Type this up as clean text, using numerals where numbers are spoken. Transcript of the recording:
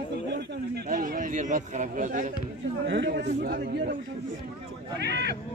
ډېر بد خراب کړی.